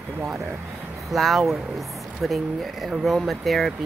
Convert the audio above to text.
Water, flowers, putting aromatherapy.